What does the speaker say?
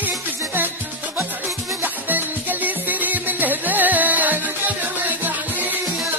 جبال ربط عليك بالأحبال قال لي سيري من الهبال.